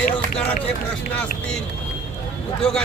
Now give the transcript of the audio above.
रोजगाराचे प्रश्न असतील, उद्योगा.